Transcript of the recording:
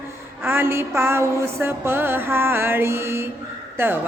आली पाऊस पहाळी. तवा.